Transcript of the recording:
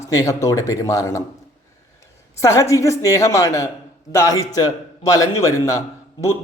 സ്നേഹത്തോടെ പെരുമാറണം. സഹജീവി സ്നേഹമാണ് ദാഹിച്ച് വലഞ്ഞു വരുന്ന.